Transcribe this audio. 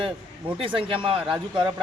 મોટી સંખ્યામાં રાજુ કરપડા.